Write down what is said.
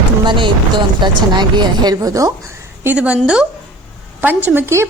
ತುಂಬಾ ಇತ್ತು ಅಂತ ಚೆನ್ನಾಗಿ ಹೇಳ್ಬೋದು. ಇದು ಬಂದು ಪಂಚಮುಖಿ.